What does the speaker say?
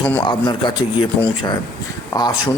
আপনার কাছে গিয়ে পৌঁছায়। আসুন।